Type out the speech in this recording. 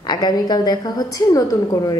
আগামীকাল দেখা হচ্ছে নতুন কোনো।